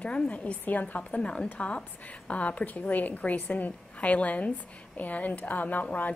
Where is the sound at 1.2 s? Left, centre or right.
Centre.